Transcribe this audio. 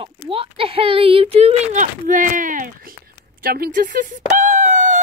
What the hell are you doing up there? Jumping to spy!